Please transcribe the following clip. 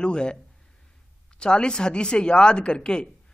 है, 40 हदीसें याद करके।